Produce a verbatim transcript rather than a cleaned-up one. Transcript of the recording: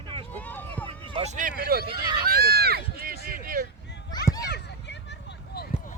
Пошли вперед, иди, иди, иди, иди, иди, иди.